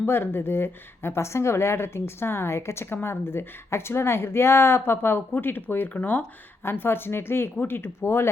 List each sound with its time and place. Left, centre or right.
0.0 s a woman's voice: left